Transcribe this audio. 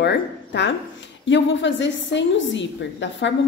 Tá? E eu vou fazer sem o zíper, da forma